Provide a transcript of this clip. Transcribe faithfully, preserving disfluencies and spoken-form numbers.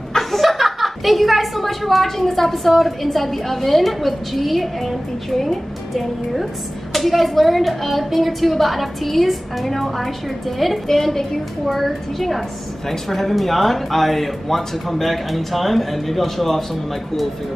Thank you guys so much for watching this episode of Inside the Oven with G and featuring Danny Ukes. Hope you guys learned a thing or two about N F Ts. I know I sure did. Dan, thank you for teaching us. Thanks for having me on. I want to come back anytime, and maybe I'll show off some of my cool finger